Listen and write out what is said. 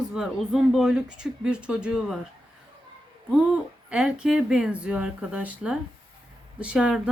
Var. Uzun boylu küçük bir çocuğu var. Bu erkeğe benziyor arkadaşlar. Dışarıda.